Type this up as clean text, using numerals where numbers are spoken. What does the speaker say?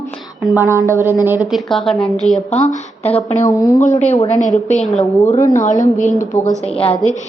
அன்பான ஆண்டவர், இந்த நேரத்திற்காக நன்றி அப்பா. தகப்பனே, உங்களுடைய உடனிருப்பு எங்களை ஒரு நாளும் வீழ்ந்து போக செய்யாது.